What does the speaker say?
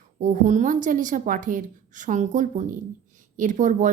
ও হনুমান চালিসা পাঠের সংকল্প নিন। এরপর।